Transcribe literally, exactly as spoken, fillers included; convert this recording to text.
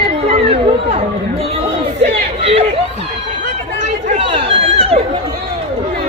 Totally cool. Look at that.